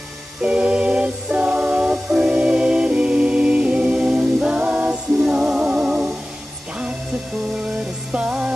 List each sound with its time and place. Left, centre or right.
0.4 s a capella: centre
7.6 s music: centre